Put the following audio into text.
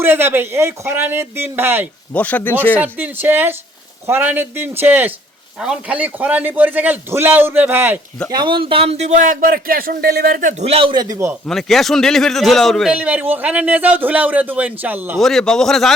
উড়ে যাবে এই খরানির দিন ভাই। বর্ষার দিন শেষ। বর্ষার দিন শেষ, খরানির দিন শেষ। এখন খালি খরানি পড়েছে, গেল ধুলা উড়বে ভাই। এমন দাম দিব একবার ক্যাশ অন ডেলিভারিতে ধুলা উড়ে দিব। মানে ক্যাশ অন ডেলিভারিতে ধুলা উঠবে। ডেলিভারি ওখানে নিয়ে যাও, ধুলা উড়ে দেবো ইনশাআল্লাহ। ওরে বাবা, ওখানে যায়।